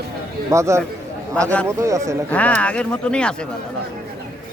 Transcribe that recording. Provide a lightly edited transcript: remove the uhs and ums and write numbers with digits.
বাজার আগের মতোই আছে নাকি? হ্যাঁ, আগের মতনই আছে বাজার।